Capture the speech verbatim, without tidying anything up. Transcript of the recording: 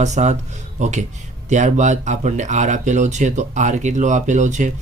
સાત. ઓકે, ત્યારબાદ આપણને આર આપેલો છે, તો આર કેટલો આપેલો છે?